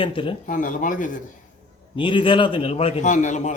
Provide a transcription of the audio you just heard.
ಅಂತೀರಿ? ಹಾಂ, ನೆಲಮಾಳಿಗೆ ಇದೆ ರೀ. ನೀರಿದೆಯಲ್ಲ, ಅದು ನೆಲಮಾಳಿಗೆ. ಹಾಂ, ನೆಲಮಾಳಿಗೆ.